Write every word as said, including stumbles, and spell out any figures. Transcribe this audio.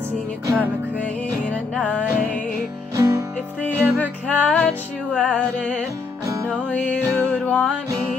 Seen you climb a crane at night. If they ever catch you at it, I know you'd want me.